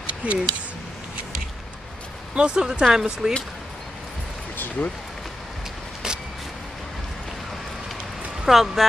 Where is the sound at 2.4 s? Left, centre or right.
Right.